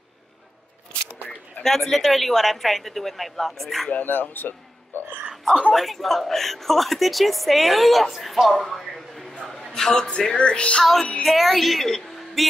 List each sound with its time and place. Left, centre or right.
1.6 s a woman's voice: centre
4.0 s speech: left
5.3 s whispering: centre
5.7 s a woman's voice: centre
8.7 s a sound: centre
9.3 s a sound: left
9.6 s speech: centre
10.8 s a woman's voice: centre